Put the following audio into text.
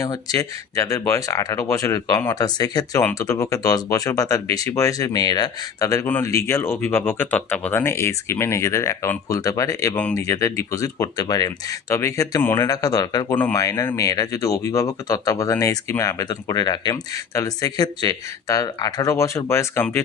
হচ্ছে যাদের বয়স 18 বছরের কম, অর্থাৎ সেক্ষেত্রে অন্ততপক্ষে 10 বছর বা তার বেশি বয়সের মেয়েরা তাদের কোনো লিগ্যাল অভিভাবকের তত্ত্বাবধানে এই স্কিমে নিজেদের অ্যাকাউন্ট খুলতে পারে এবং নিজেদের ডিপোজিট করতে পারে। তবে এক্ষেত্রে মনে রাখা দরকার, কোনো মাইনার মেয়েরা যদি অভিভাবকের তত্ত্বাবধানে এই স্কিমে আবেদন করে রাখেন, তাহলে সেক্ষেত্রে তার 18 বছর বয়স কমপ্লিট।